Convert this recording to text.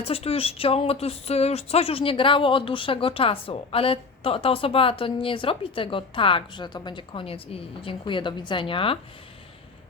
Coś tu już ciągło, coś już nie grało od dłuższego czasu, ale ta osoba to nie zrobi tego tak, że to będzie koniec i dziękuję, do widzenia.